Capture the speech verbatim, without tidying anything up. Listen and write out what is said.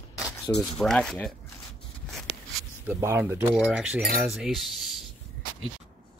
So this bracket, the bottom of the door actually has a, it